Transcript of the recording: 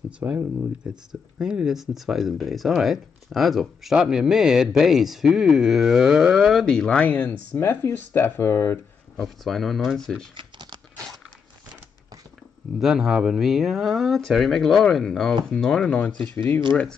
Zwei oder nur die letzte? Ne, die letzten zwei sind Base. Alright. Also, starten wir mit Base für die Lions. Matthew Stafford auf 2,99. Dann haben wir Terry McLaurin auf 99 für die Redskins.